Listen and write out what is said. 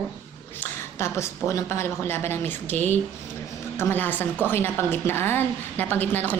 Tapos po, nung pangalawa kong laban ng Miss Gay, kamalasan ko, ako'y napanggitnaan. Napanggitnaan ako.